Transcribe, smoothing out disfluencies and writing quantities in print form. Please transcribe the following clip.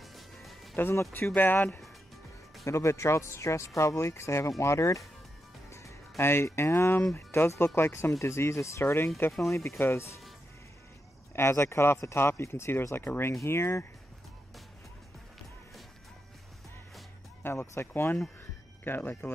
Doesn't look too bad. A little bit drought stress probably because I haven't watered. It does look like some disease is starting, definitely, because as I cut off the top, you can see there's like a ring here. That looks like one. Got like a